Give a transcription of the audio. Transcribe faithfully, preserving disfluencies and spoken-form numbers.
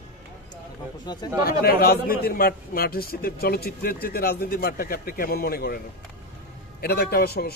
আপনার রাজনীতির মাঠ মাঠের চেয়ে চলচ্চিত্রের চেয়ে রাজনীতির মাঠটাকে আপনি কেমন মনে করেন? এটা তো একটা সমস্যা।